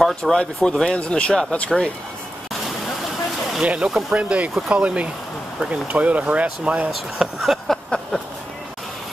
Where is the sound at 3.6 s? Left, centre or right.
Centre.